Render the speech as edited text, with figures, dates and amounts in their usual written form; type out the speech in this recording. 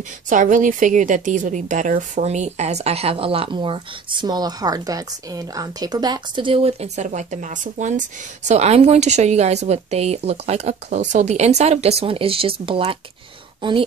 So I really figured that these would be better for me as I have a lot more smaller hardbacks and paperbacks to deal with instead of like the massive ones. So I'm going to show you guys what they look like up close. So the inside of this one is just black on the